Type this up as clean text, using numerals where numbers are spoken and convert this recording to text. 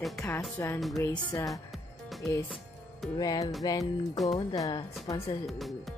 The Cars 1 racer is Revengo, the sponsor.